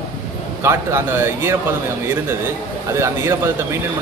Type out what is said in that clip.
காற்று அந்த ஈரப்பதம் அங்கே இருந்தது. அது அந்த ஈரப்பதத்தை மெயின்டைன்.